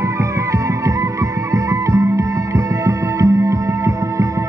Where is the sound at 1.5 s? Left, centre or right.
Right.